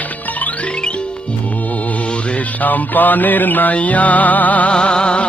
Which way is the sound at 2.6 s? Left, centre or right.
Left.